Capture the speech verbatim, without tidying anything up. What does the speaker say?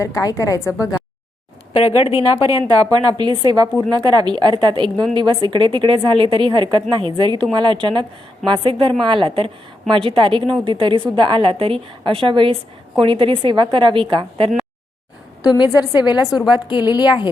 तर काय करायचं बघा. प्रगट दिनापर्यंत आपण आपली सेवा पूर्ण करावी. अर्थात एक दोन दिवस इकडे तिकडे झाले तरी हरकत नाही. जरी तुम्हाला अचानक मासिक धर्म आला तर माझी तारीख नव्हती तरीसुद्धा आला तरी अशा वेळीस कोणीतरी सेवा करावी का? तर तुम्ही जर सेवेला सुरुवात केलेली आहे.